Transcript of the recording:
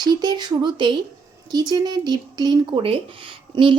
শীতের শুরুতেই কিচেনে ডিপ ক্লিন করে নিলে।